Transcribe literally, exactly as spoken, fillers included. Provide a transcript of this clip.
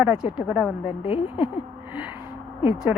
చెట్టు కూడా ఉందండి. ఇది చూడండి.